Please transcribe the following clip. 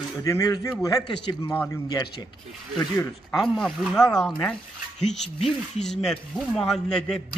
Ödemiyoruz diyor, bu herkesçe bir malum gerçek. Ödüyoruz. Ama buna rağmen hiçbir hizmet bu mahallede.